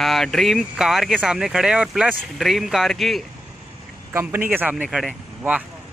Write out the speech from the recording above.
Dream car के सामने खड़े हैं और plus dream car की कंपनी के सामने खड़े हैं। वाह।